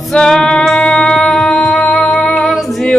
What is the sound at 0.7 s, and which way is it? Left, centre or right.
Music, centre.